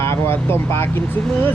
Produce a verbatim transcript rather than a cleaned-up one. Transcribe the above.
ลาเพราะว่าต้มปลากินซุมื้อ